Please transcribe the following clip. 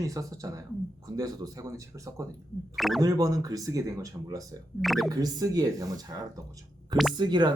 썼었잖아요. 군대에서도 세 권의 책을 썼거든요. 돈을 버는 글쓰기에 대한 건 잘 몰랐어요. 근데 글쓰기에 대한 건 잘 알았던 거죠. 글쓰기라는